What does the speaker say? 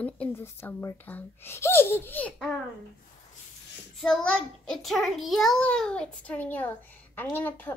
In the summertime. So look, it turned yellow. It's turning yellow. I'm gonna put